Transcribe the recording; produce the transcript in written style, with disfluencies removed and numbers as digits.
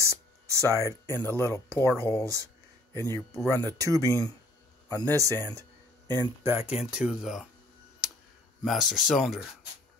Side in the little portholes, and you run the tubing on this end and back into the master cylinder.